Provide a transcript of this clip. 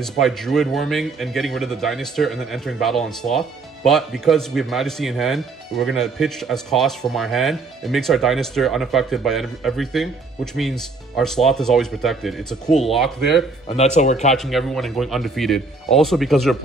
Is by Druid Worming and getting rid of the Dinoster and then entering battle on Sloth. But because we have Majesty in hand, we're going to pitch as cost from our hand. It makes our Dinoster unaffected by everything, which means our Sloth is always protected. It's a cool lock there, and that's how we're catching everyone and going undefeated. Also, because our